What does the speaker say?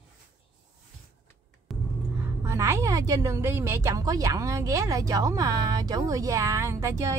Hồi nãy trên đường đi mẹ chồng có dặn ghé lại chỗ mà chỗ người già người ta chơi.